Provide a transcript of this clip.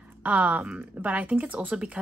But I think it's also because